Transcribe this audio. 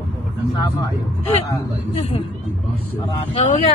Kasama ayun para Oo nga.